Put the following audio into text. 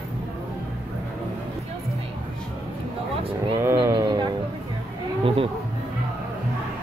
Whoa.